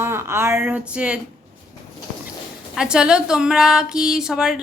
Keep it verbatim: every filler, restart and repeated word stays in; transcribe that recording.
আর হচ্ছে, আর চলো, তোমরা কি সবার।